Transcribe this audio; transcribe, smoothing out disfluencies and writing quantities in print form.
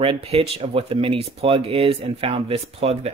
Read pitch of what the Mini's plug is and found this plug that